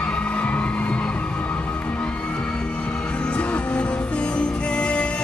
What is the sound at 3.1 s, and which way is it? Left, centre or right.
Music, left.